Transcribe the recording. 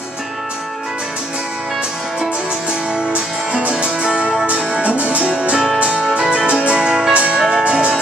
(no speech)